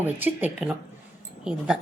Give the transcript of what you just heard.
வச்சு தைக்கணும். இதுதான்.